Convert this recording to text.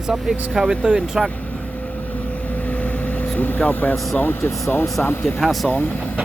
ซับ Excavator and Truck 0982723752